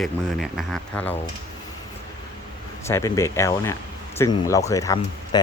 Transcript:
รกมือเนี่ยนะฮะถ้าเรา ใช้เป็นเบรก L เนี่ย ซึ่งเราเคยทำแต่